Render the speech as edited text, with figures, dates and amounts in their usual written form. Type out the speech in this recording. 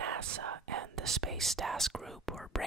NASA and the Space Task Group were